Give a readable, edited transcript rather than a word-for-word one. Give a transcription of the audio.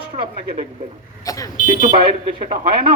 আপনাকে দেখবে না। কিন্তু বাইরের দেশে এটা হয় না।